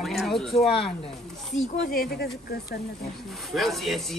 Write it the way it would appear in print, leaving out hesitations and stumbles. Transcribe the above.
好赚的。洗过先，这个是割生的东西。不要洗洗。